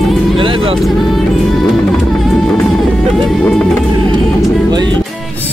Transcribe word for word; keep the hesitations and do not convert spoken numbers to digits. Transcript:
भाई।